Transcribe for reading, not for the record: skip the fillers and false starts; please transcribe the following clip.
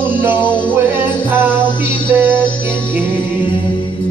Know when I'll be back again.